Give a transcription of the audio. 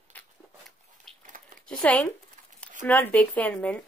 Just saying, I'm not a big fan of mint.